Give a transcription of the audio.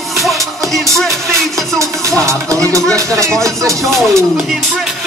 さあ、この曲が来たらこいつでしょう。